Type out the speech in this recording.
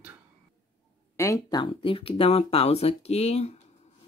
Então, tive que dar uma pausa aqui.